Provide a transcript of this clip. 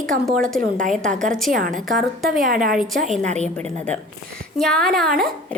കമ്പോളത്തിലുണ്ടായ തകർച്ചയാണ് കറുത്ത വ്യാഴാഴ്ച എന്നറിയപ്പെടുന്നത്. ഞാനാണ്.